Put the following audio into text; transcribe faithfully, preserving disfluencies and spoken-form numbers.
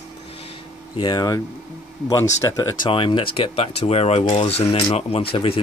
Yeah, one step at a time. Let's get back to where I was, and then once everything.